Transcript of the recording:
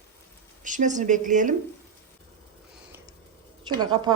Pişmesini bekleyelim. Şöyle kapağı.